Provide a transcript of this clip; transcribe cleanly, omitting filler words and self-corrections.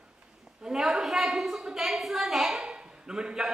Hvad laver du her i huset på den tid af natten? Nå, men jeg,